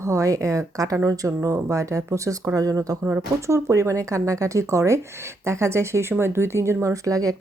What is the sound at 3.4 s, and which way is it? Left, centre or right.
Speech, right.